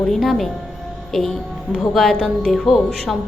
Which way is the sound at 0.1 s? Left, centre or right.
Centre.